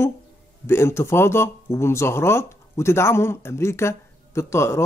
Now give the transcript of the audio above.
بانتفاضة وبمظاهرات وتدعمهم أمريكا بالطائرات.